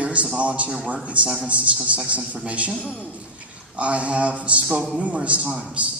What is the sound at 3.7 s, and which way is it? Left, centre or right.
A man's voice, right.